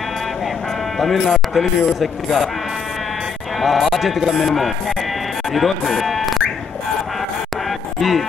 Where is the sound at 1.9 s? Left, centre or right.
Centre.